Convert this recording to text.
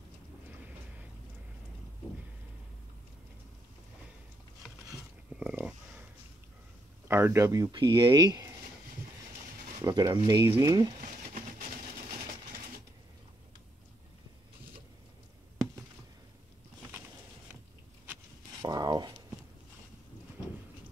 Little RWPA. Looking amazing. Wow.